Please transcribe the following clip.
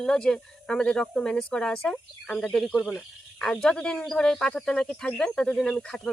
যে আমাদের রক্ত ম্যানেজ করা আছে, আমরা দেরি করব না, আর যতদিন ধরে এই পাথরটা নাকি থাকবে ততদিন আমি খাটবো।